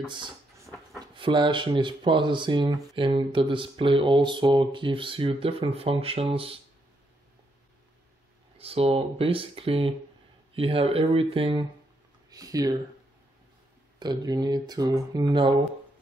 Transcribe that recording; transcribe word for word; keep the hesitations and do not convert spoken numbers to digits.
It's flashing, it's processing, and the display also gives you different functions. So basically you have everything here that you need to know.